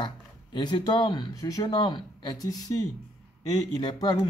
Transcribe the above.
Et cet homme, ce jeune homme est ici et il est prêt à nous.